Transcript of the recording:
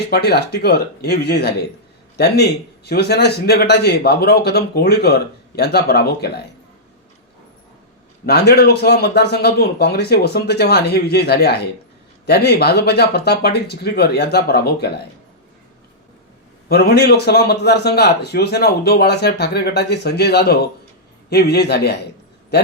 पाटील आष्टीकर हे विजयी झाले आहेत. त्यांनी शिवसेना शिंदे गटाचे बाबुराव कदम कोहळीकर यांचा पराभव केला आहे. नांदेड लोकसभा मतदारसंघातून काँग्रेसचे वसंत चव्हाण हे विजयी झाले आहेत. त्यांनी भाजपच्या प्रताप पाटील चिखलीकर यांचा पराभव केला आहे. परभणी लोकसभा मतदारसंघात शिवसेना उद्धव बाळासाहेब ठाकरे गटाचे संजय जाधव हे विजयी झाले आहेत.